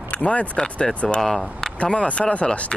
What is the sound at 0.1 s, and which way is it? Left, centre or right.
Speech, left.